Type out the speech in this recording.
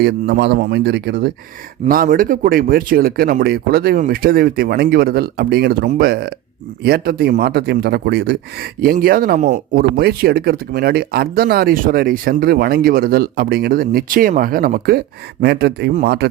இந்த மாதம் அமைந்திருக்கிறது. நாம் எடுக்கக்கூடிய முயற்சிகளுக்கு நம்முடைய குலதெய்வம் இஷ்ட தெய்வத்தை வணங்கி வருதல் அப்படிங்கிறது ரொம்ப ஏற்றத்தையும் மாற்றத்தையும் தரக்கூடியது. எங்கேயாவது நம்ம ஒரு முயற்சி எடுக்கிறதுக்கு முன்னாடி அர்த்தநாரீஸ்வரரை சென்று வணங்கி வருதல் அப்படிங்கிறது நிச்சயமாக நமக்கு மேற்றத்தையும் மாற்றத்தையும்.